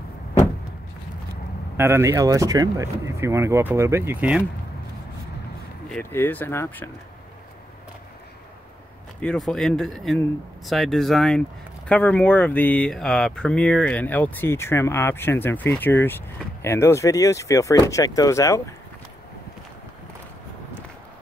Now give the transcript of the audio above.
Not on the LS trim, but if you want to go up a little bit, you can. It is an option. Beautiful inside design. Cover more of the Premier and LT trim options and features and those videos. Feel free to check those out.